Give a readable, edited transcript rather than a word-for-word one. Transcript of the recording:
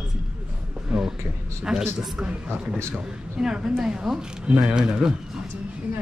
Okay, so After discount. After discount. यिनीहरू पनि नयाँ हो। नयाँ हो यिनीहरू? हजुर।